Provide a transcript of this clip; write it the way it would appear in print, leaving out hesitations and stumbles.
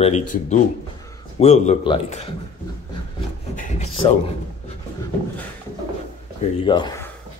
Ready to do will look like. So here you go.